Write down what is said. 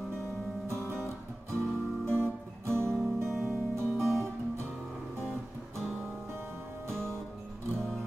(no speech)